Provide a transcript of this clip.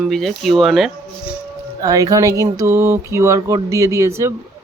বিজে Q1-এর। আর এখানে কিন্তু QR code দিয়ে দিয়েছে।